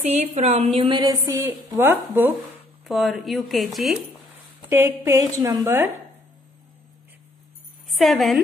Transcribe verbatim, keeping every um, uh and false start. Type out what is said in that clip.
See from numeracy workbook for U K G, take page number seven.